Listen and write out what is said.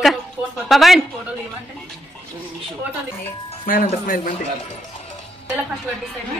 Pawan. Smile అంటే smile మంచి.